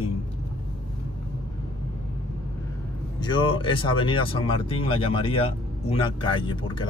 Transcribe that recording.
Yo esa avenida San Martín la llamaría una calle, porque